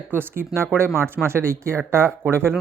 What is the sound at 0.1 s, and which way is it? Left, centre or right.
Speech, right.